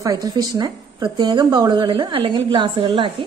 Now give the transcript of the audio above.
Fighter ഫിഷിനെ പ്രത്യേകം ബൗളുകളിൽ അല്ലെങ്കിൽ ഗ്ലാസുകളിലാക്കി.